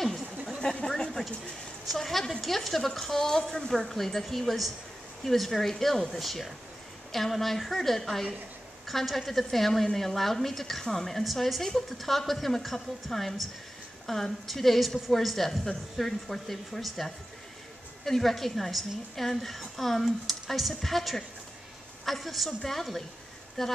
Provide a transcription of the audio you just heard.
Burning the bridges. So I had the gift of a call from Berkeley that he was very ill this year. And when I heard it, I contacted the family and they allowed me to come. And so I was able to talk with him a couple times, 2 days before his death, the third and fourth day before his death. And he recognized me. And I said, "Patrick, I feel so badly that